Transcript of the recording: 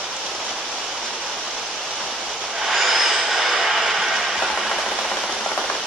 (no speech)